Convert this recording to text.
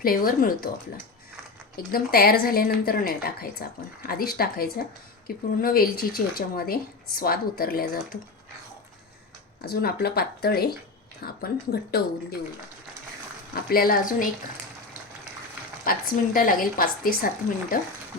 Flavour मिळतो आपला. एकदम तयार झाल्यानंतर नाही टाकायचा, आपण आधीच टाकायचा की पूर्ण वेलचीची ह्याच्यामध्ये स्वाद उतरल्या जातो. अजून आपला पातळ आहे, आपण घट्ट होऊन देऊया. आपल्याला अजून एक 5 मिनटं लागेल, 5 ते 7 मिनटं.